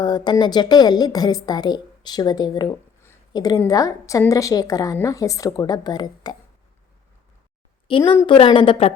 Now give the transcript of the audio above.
ತನ್ನ ಜಟೆಯಲ್ಲಿ ಧರಿಸ್ತಾರೆ ಶಿವದೇವರು. ಇದರಿಂದ ಚಂದ್ರಶೇಖರ ಅನ್ನೋ ಹೆಸರು ಕೂಡ ಬರುತ್ತೆ. ಇನ್ನೊಂದು ಪುರಾಣದ.